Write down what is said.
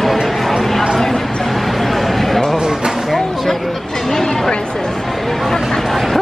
Oh, look at the panini presses.